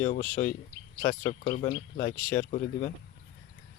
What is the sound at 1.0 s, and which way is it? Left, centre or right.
Speech, left.